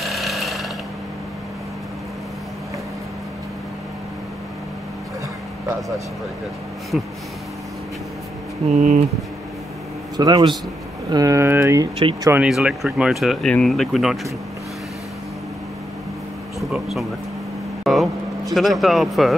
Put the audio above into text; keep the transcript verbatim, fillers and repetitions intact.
That is actually pretty good. Mm. So that was a cheap Chinese electric motor in liquid nitrogen. Still got some left. Well, connect that up first.